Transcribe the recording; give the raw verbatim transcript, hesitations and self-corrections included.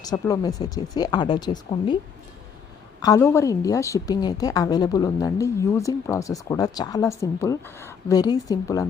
వాట్సాప్లో మెసేజ్ చేసి ఆర్డర్ చేసుకోండి. All over India shipping అయితే అవైలబుల్ ఉందండి. యూజింగ్ ప్రాసెస్ కూడా చాలా simple, very simple.